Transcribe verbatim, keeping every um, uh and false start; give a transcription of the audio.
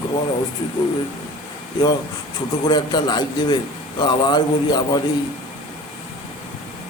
Comment অবশ্যই করবেন এবং ছোটো করে একটা লাইক দেবেন। তো আবার বলি, আমার এই।